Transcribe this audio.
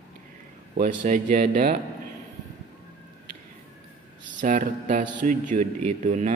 Wasajada sarta sujud itu.